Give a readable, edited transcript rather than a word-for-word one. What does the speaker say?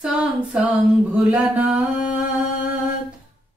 सांग सांग Bholanath.